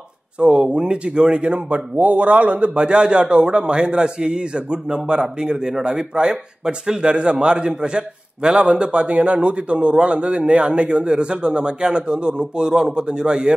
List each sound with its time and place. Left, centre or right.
0.5 s speech: centre